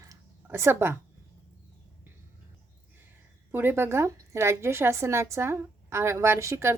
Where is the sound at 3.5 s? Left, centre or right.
Right.